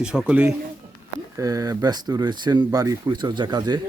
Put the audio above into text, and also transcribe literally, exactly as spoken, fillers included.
সকলেই ব্যস্ত রয়েছেন বাড়ি পরিচর্যা কাজে।